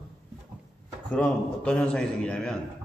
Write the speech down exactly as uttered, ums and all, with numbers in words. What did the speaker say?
그럼 어떤 현상이 생기냐면.